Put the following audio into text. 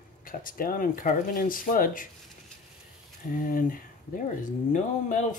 Cuts down on carbon and sludge. And there is no metal